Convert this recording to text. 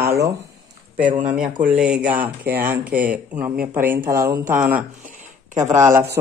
Per una mia collega che è anche una mia parente alla lontana, che avrà la sua